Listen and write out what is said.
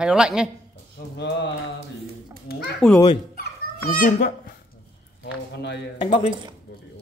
Hay nó lạnh ấy. Không, nó bị ui rồi, nó run quá. Anh bóc đi.